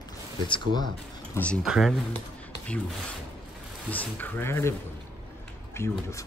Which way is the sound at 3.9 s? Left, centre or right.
Centre.